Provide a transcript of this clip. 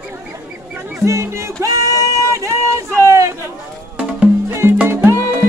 Sindigwedezeka.